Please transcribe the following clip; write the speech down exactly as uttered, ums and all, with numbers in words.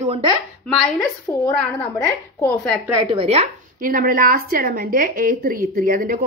കൊണ്ട് minus four ആണ് നമ്മുടെ കോഫാക്ടർ ആയിട്ട് വരിക. ഇനി നമ്മുടെ last element A three three, അതിന്റെ.